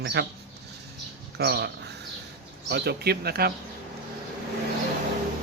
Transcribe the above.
นะครับ ก็ ขอจบคลิปนะครับ